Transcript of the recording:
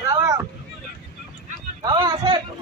Gawang. Gawang, Asep.